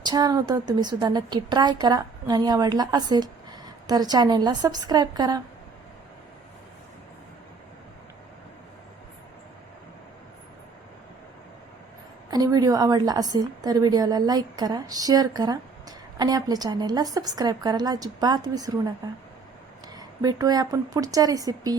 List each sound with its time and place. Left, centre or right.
0.0 s a woman's voice: centre
12.3 s a woman's voice: centre
20.0 s a woman's voice: centre